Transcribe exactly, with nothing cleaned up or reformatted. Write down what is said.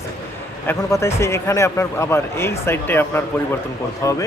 এখন কথা হচ্ছে, এখানে আপনার আবার এই সাইডটাই আপনার পরিবর্তন করতে হবে।